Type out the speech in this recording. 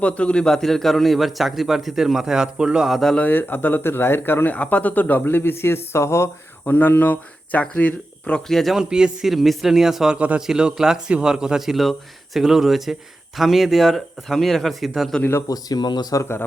পত্রগুলি বাতিলের কারণে এবার চাকরি প্রার্থীদের মাথায় হাত পড়ল। আদালতের রায়ের কারণে আপাতত ডব্লিউবিসিএস সহ অন্যান্য চাকরির প্রক্রিয়া, যেমন পিএসসির মিসলেনিয়াস হওয়ার কথা ছিল, ক্লার্কশিপ হওয়ার কথা ছিল, সেগুলোও রয়েছে, থামিয়ে রাখার সিদ্ধান্ত নিল পশ্চিমবঙ্গ সরকার।